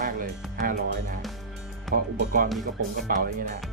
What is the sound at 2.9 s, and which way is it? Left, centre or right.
Speech, right.